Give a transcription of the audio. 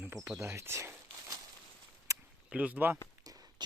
Не попадаються. Плюс 2.